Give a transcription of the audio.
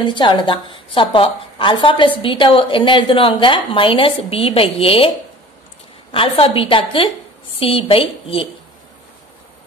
இருந்துச்சு, அவ்வளோதான். ஸோ அப்போ alpha plus beta என்ன எழுதணும் அங்கே? Minus b by a, alpha பீட்டாக்கு C by A.